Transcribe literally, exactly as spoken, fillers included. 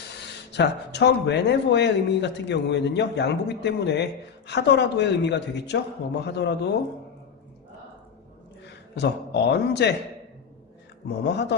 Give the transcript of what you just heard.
자, 처음 whenever의 의미 같은 경우에는요, 양보기 때문에 하더라도의 의미가 되겠죠? 뭐뭐 하더라도. 그래서 언제 뭐뭐 하더라도.